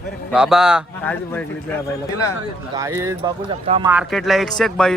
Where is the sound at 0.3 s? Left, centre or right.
Centre.